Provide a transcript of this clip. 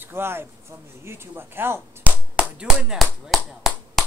Subscribe from your YouTube account. We're doing that right now.